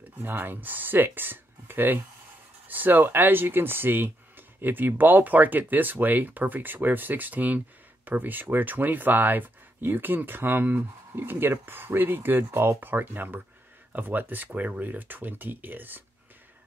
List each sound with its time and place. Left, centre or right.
0.2 s speech: right